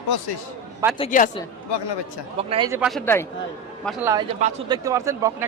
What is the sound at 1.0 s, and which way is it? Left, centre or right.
Speech, left.